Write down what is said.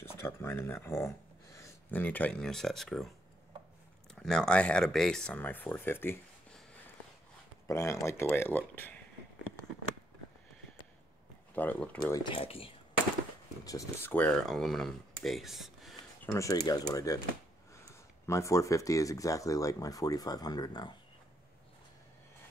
Just tuck mine in that hole. Then you tighten your set screw. Now, I had a base on my 450, but I didn't like the way it looked. Thought it looked really tacky. It's just a square aluminum base. So I'm going to show you guys what I did. My 450 is exactly like my 4500 now.